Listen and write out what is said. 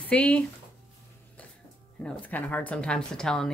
See? I know it's kind of hard sometimes to tell in